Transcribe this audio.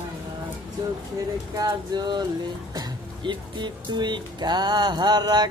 চোখের কাজলে ইতি তুই কাহারা।